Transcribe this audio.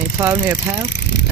He plowed me a path.